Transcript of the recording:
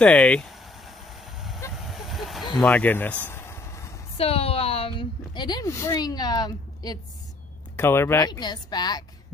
Say, my goodness. So it didn't bring its color back, brightness back.